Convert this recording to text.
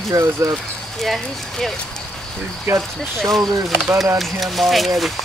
Grows up. Yeah, he's cute. He's got some shoulders and butt on him already.